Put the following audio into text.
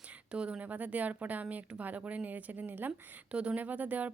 তো ধনেপাতা দেওয়ার পরে আমি একটু ভালো করে নেড়ে চেড়ে নিলাম। তো ধনেপাতা দেওয়ার।